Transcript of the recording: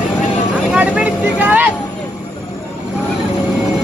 അങ്ങോട്ട് പിടിച്ചിരിക്കാതെ.